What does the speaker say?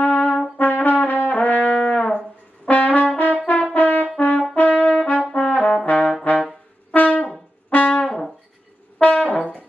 (no speech)